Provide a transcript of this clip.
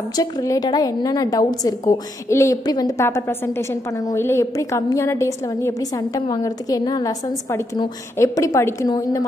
Subject ரிலேட்டடாக என்னென்ன doubts இருக்கோ, இல்லை எப்படி வந்து பேப்பர் ப்ரெசன்டேஷன் பண்ணணும், இல்லை எப்படி கம்மியான டேஸில் வந்து எப்படி சென்டம் வாங்குறதுக்கு என்ன லெசன்ஸ் படிக்கணும், எப்படி படிக்கணும், இந்த.